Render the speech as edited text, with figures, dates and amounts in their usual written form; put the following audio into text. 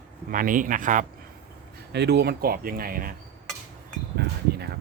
มานี้นะครับ เราจะดูว่ามันกรอบยังไงนะ นี่นะครับ